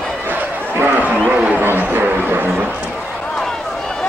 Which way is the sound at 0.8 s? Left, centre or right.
Right.